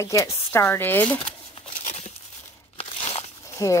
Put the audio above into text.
Get started here.